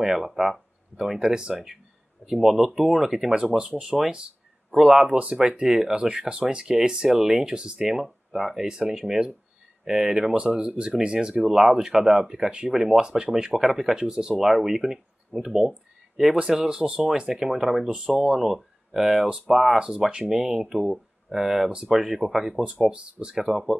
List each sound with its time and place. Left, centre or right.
0.0 s speech: centre
1.2 s speech: centre
2.3 s speech: centre
3.4 s speech: right
3.8 s speech: centre
5.1 s speech: right
11.4 s speech: centre
17.3 s speech: centre
17.8 s speech: centre
18.1 s speech: centre
19.8 s speech: centre
22.6 s speech: centre